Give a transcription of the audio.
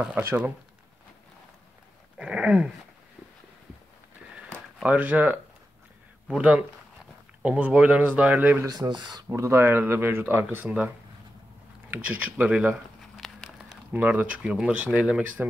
Açalım. Ayrıca buradan omuz boylarınızı da ayarlayabilirsiniz. Burada da ayarları mevcut arkasında. Çıt çıtlarıyla. Bunlar da çıkıyor. Bunları şimdi ellemek istemiyorum.